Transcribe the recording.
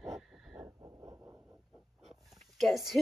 Guess who?